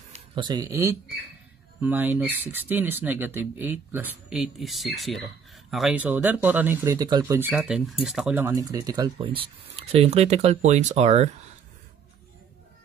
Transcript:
Kasi 8 minus 16 is negative 8 plus 8 is 6, 0. Okay, so therefore, ano yung critical points natin? Lista ko lang ano yung critical points. So, yung critical points are